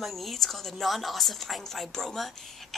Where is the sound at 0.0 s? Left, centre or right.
Centre.